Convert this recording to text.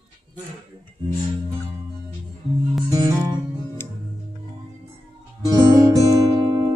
(no speech)